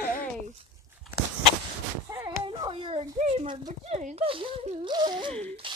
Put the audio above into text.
Hey, I know you're a gamer, but jeez.